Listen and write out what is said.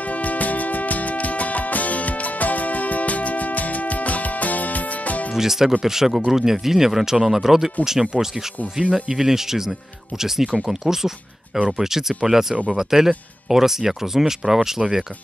21 grudnia w Wilnie wręczono nagrody uczniom polskich szkół Wilna i Wileńszczyzny, uczestnikom konkursów Europejczycy, Polacy, Obywatele oraz Jak rozumiesz prawa człowieka.